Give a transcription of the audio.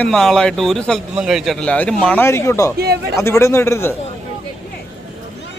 നാളായിട്ട് ഒരു സ്ഥലത്തൊന്നും കഴിച്ചിട്ടില്ല. അതിന് മണമായിരിക്കും കേട്ടോ. അതിവിടെ ഒന്നും ഇടരുത്.